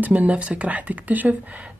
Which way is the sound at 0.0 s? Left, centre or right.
Right.